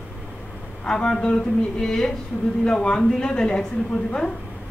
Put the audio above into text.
আবার ধরো তুমি এ শুধু দিলা, ওয়ান দিলা, তাহলে এক্সের উপর দিবা।